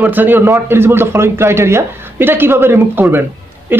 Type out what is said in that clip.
পাচ্ছেন you not eligible the following criteria, এটা কিভাবে রিমুভ করবেন? এটা।